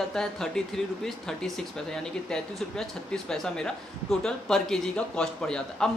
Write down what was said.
जाता है 33 रुपीज़ 36 पैसा, यानी कि 33 रुपया 36 पैसा मेरा टोटल पर केजी का कॉस्ट पड़ जाता है। अब।